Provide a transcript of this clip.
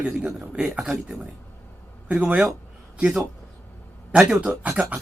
계속 인간들하고. 왜? 악하기 때문에. 그리고 뭐예요? 계속 날 때부터.